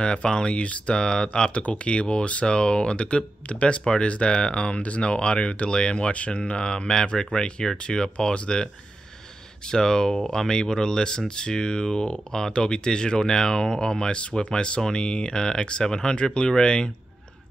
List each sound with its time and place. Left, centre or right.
0.0 s speech: left
9.7 s speech: centre